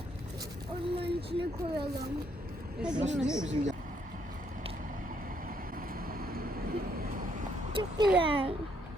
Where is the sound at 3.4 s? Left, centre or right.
Right.